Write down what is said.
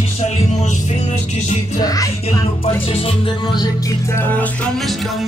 Y salimos fino, exquisita. Y en los parches donde no se quita. Los planes cambian.